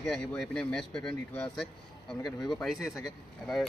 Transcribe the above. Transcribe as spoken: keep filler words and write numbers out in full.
আহিব। এইপিনে মেচ পেটাৰ্ণ দি থোৱা আছে, আপোনালোকে ধৰিব পাৰিছেই চাগে। এবাৰ।